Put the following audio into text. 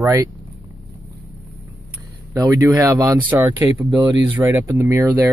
Right. Now we do have OnStar capabilities right up in the mirror there.